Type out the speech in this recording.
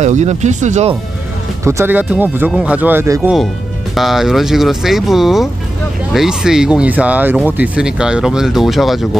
여기는 필수죠. 돗자리 같은 거 무조건 가져와야 되고, 이런 식으로 Save Race 2024 이런 것도 있으니까 여러분들도 오셔가지고.